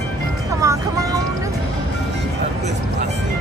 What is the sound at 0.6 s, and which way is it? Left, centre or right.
Music, centre.